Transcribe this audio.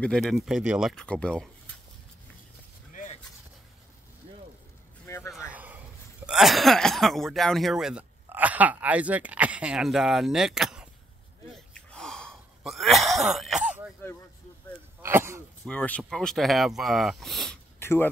Maybe they didn't pay the electrical bill. Nick. Yo. Come here for a second. We're down here with Isaac and Nick. We were supposed to have two other.